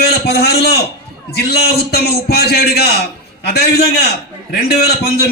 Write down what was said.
2016లో జిల్లా ఉత్తమ ఉపాధ్యాయుడిగా, అదేవిధంగా 2019.